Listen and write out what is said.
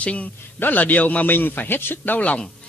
Sinh, đó là điều mà mình phải hết sức đau lòng.